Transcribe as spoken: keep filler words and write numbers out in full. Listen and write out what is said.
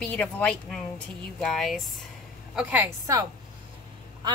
Speed of lightning to you guys. Okay, so.